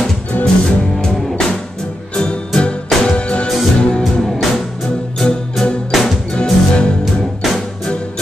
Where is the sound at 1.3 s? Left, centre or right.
Centre.